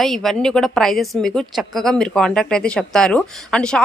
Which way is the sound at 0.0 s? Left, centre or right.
Centre.